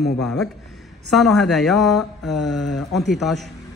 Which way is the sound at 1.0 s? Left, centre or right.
Centre.